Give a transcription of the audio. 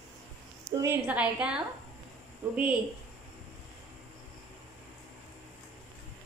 Tubi, sakay ka? Oh? Tubi.